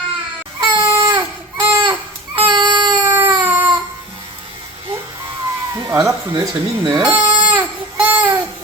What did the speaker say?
응, 안 아프네. 재밌네.